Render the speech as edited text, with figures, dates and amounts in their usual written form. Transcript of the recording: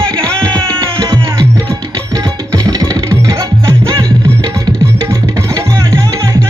घा. अरे चल, चल. अरे माझ्या.